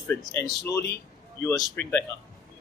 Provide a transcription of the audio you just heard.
And slowly you will spring back up.